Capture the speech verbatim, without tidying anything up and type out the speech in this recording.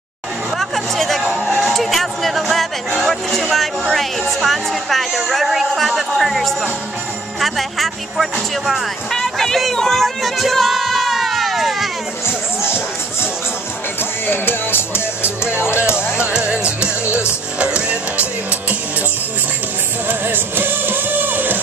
Welcome to the two thousand eleven fourth of July Parade, sponsored by the Rotary Club of Kernersville. Have a happy fourth of July. Happy fourth of July! Green belts wrapped around our minds and endless red tape to keep the truth confined.